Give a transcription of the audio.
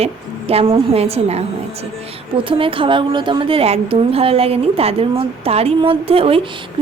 কেমন হয়েছে না হয়েছে। প্রথমের খাবারগুলো তো আমাদের একদমই ভালো লাগেনি, তারই মধ্যে ওই।